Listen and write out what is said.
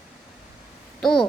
또.